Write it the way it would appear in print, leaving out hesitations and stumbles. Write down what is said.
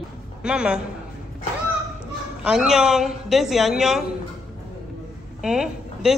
Mama. Annyeong. Daisy, annyeong. Hmm? Daisy.